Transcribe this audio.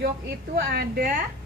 Jok itu ada.